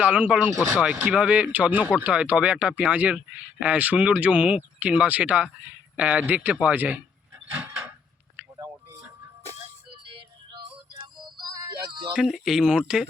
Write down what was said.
লালন পালন করতে হয়, কিভাবে যত্ন করতে হয়, তবে একটা পেঁয়াজের সৌন্দর্য মুখ কিংবা সেটা দেখতে পাওয়া যায়। এই মুহূর্তে।